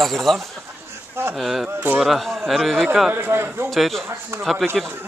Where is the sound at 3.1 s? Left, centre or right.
Right.